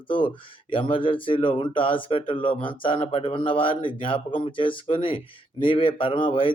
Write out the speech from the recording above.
ఎమర్జెన్సీలో ఉంటూ హాస్పిటల్లో మంచాన పడి ఉన్న వారిని జ్ఞాపకం చేసుకుని నీవే పరమ.